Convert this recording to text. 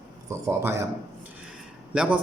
ขออภัยครับ แล้วพอ